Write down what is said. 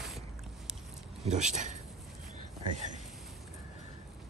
どうして。はいはい。